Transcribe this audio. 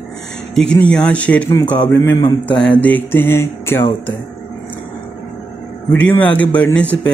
लेकिन यहाँ शेर के मुकाबले में ममता है। देखते हैं क्या होता है। वीडियो में आगे बढ़ने से पहले।